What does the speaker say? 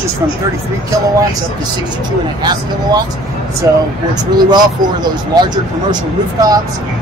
From 33 kilowatts up to 62.5 kilowatts. So works really well for those larger commercial rooftops.